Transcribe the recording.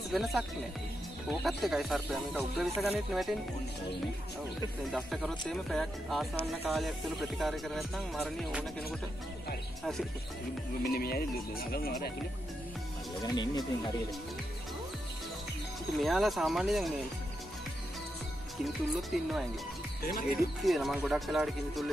වෙනසක් නෑ. ඕකත් එකයි සර්පයා. මේක උග්‍ර විස ගණයට වැටෙන්නේ. ඔව්. දැන් දෂ්ට කරොත් එහෙම පැයක් ආසන්න කාලයක් තුළ ප්‍රතිකාර කර නැත්නම් මරණය ඕන කෙනෙකුට. හරි. මෙන්න මේ අය අල්ලනවා අර ඇතුලේ. අල්ලගෙන ඉන්නේ ඉතින් හරියට. ඉතින් මෙයාලා සාමාන්‍යයෙන් දැන් මේ කිනිතුල්ලොත් ඉන්නවා ඇඟේ. ගෙඩිත් තියෙනවා. මම ගොඩක් වෙලාවට කිනිතුල්ල.